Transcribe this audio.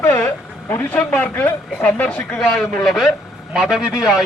പുരുഷന്മാർക്ക് സന്ദർശിക്കുക എന്നുള്ളത് മതവിധിയായി.